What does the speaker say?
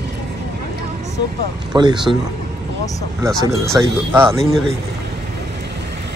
പൊളി സുനു. അല്ല സുനു സൈദു. ആ നിങ്ങൾ കഴിക്കും.